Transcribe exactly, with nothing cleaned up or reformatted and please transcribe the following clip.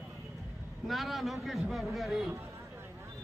నారా లోకేష్ బాబు గారి.